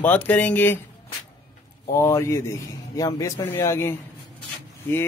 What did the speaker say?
बात करेंगे। और ये देखें, ये हम बेसमेंट में आ गए। ये।